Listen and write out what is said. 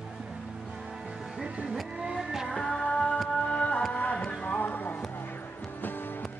It's midnight in Montgomery.